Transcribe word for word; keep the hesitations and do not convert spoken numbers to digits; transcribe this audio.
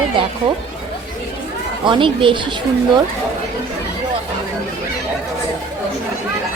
দেখো, অনেক বেশি সুন্দর।